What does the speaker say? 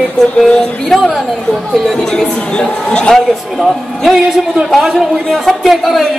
곡은 Mirror라는 곡 들려드리겠습니다. 알겠습니다. 여기 계신 분들 다 아시는 곡이면 함께 따라해.